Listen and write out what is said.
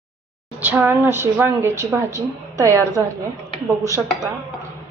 छान अशी वांग्याची भाजी तयार झाली आहे, बघू शकता.